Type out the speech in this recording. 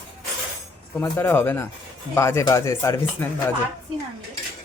তোমার দ্বারা হবে না, বাজে বাজে সার্ভিসম্যান বাজে। পারছি না আমি।